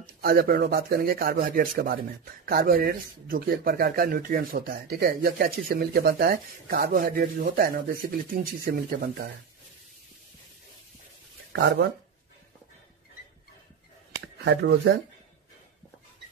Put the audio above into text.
आज अपन लोग बात करेंगे कार्बोहाइड्रेट्स के बारे में। कार्बोहाइड्रेट्स जो कि एक प्रकार का न्यूट्रिएंट्स होता है, ठीक है। यह क्या चीज से मिलकर बनता है? कार्बोहाइड्रेट जो होता है ना, बेसिकली तीन चीज से मिलकर बनता है, कार्बन, हाइड्रोजन।